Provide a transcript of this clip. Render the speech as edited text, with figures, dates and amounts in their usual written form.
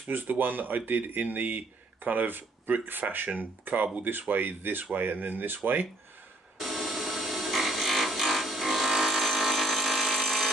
Was the one that I did in the kind of brick fashion, cardboard this way, this way, and then this way.